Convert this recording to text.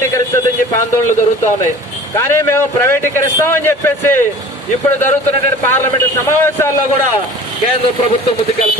ప్రైవేటీకరించొద్దని చెప్పి ఆందోళనలు జరుగుతూ ఉన్నాయి. కానీ మేము ప్రైవేటీకరిస్తామని చెప్పేసి ఇప్పుడు జరుగుతున్నటువంటి పార్లమెంటు సమావేశాల్లో కూడా కేంద్ర ప్రభుత్వం ముందుకెళ్తుంది.